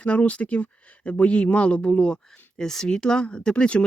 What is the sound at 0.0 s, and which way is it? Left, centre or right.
Speech, left.